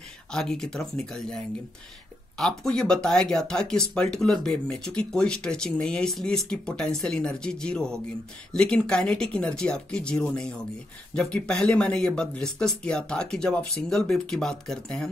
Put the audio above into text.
आगे की तरफ निकल जाएंगे। आपको ये बताया गया था कि इस पर्टिकुलर वेब में चूंकि कोई स्ट्रेचिंग नहीं है इसलिए इसकी potential energy zero होगी, लेकिन काइनेटिक एनर्जी आपकी जीरो नहीं होगी। जबकि पहले मैंने ये बात डिस्कस किया था कि जब आप सिंगल वेब की बात करते हैं।